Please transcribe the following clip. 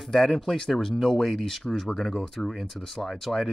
With that in place, there was no way these screws were going to go through into the slide, so I had to